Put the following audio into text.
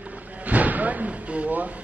Пока никто.